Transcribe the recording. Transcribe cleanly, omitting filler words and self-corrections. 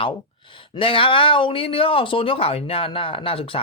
ๆนะครับองค์นี้เนื้อออกโซนขาวๆน่าศึกษา